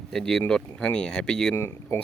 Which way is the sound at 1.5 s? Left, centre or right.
Left.